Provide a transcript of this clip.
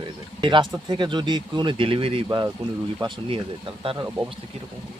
হয়ে যায়। এই রাস্তা থেকে যদি কোনো ডেলিভারি বা কোনো রুগী পার্সন নিয়ে যায়, তাহলে তার অবস্থা কীরকম হবে?